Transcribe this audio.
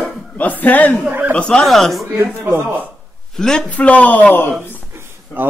Was denn? Was war das? Flipflops. Flipflops!